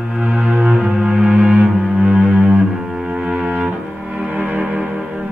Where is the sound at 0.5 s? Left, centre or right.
Centre.